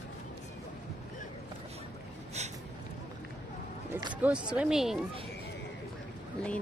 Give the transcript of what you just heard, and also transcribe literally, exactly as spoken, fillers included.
Let's go swimming.